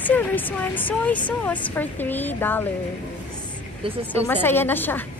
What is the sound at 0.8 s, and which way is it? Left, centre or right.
A woman's voice, centre.